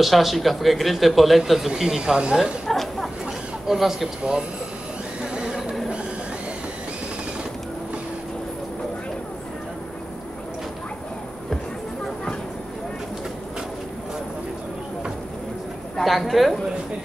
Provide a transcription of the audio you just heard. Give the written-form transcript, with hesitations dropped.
Schaschlik auf gegrillte Polenta Zucchini Pfanne. Und was gibt's morgen? Danke.